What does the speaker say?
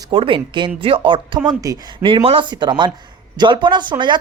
করবেন কেন্দ্রীয় অর্থমন্ত্রী নির্মলা সীতারামন। জল্পনা শোনা যাচ্ছে।